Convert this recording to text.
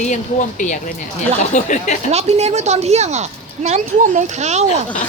นี่ยังท่วมเปียกเลยเนี่ย รับพี่เนทไว้ตอนเที่ยงอ่ะ น้ำท่วมรองเท้าอ่ะ